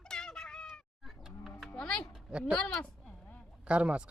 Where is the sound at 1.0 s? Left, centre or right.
Centre.